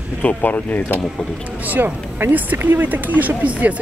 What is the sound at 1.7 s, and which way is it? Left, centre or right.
A woman's voice, right.